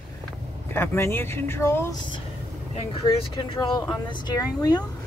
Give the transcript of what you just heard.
Got menu controls and cruise control on the steering wheel.